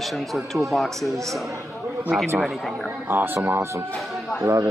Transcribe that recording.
With toolboxes, so we can do anything here. Awesome, awesome. Love it.